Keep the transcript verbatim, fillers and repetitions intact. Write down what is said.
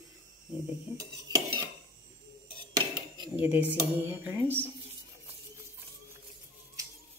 ये देखिए, ये देसी घी है फ्रेंड्स।